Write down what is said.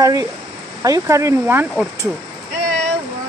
Are you carrying one or two? One.